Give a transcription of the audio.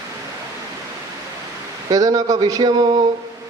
ఏదైనా ఒక విషయము.